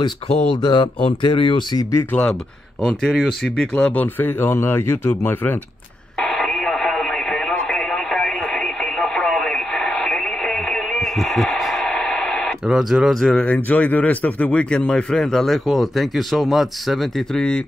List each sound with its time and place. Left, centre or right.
0.3 s a man's voice: centre
0.6 s speech: left
1.8 s speech: left
2.9 s a man's voice: centre
3.7 s speech: centre
6.1 s radio: centre
12.6 s speech: centre
13.4 s a man's voice: centre